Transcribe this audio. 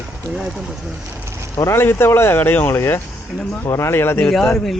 எல்லாருக்கும் 10 ரூபா. ஒரு நாளைக்கு விற்றா எவ்வளோ கிடைக்கும் உங்களுக்கு? என்னம்மா? ஒரு நாளைக்கு எல்லாத்தையும் விற்றா? யாருமே.